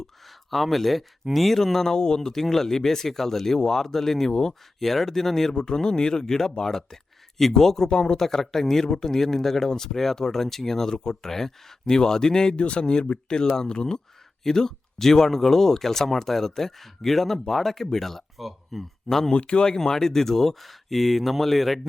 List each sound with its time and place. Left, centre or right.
0.3 s speech: centre; by 2.3 s left
2.3 s speech: centre
4.8 s speech: centre
5.5 s speech: left
7.9 s speech: left
8.2 s speech: centre
12.5 s speech: left
12.8 s speech: left; by 18.2 s centre
18.3 s speech: centre
19.0 s speech: centre
19.3 s speech: left
19.6 s speech: left; by 21.8 s centre